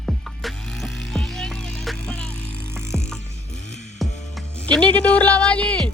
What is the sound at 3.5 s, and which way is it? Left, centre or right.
Music, left.